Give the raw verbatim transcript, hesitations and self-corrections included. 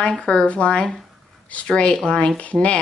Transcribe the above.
Curve line, straight line, connect.